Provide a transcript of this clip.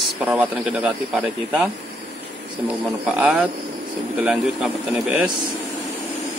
Perawatan generatif pada kita. Semoga bermanfaat. Sebelum kita lanjutkan petani BS.